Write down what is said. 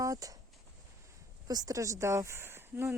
Постраждав. Ну,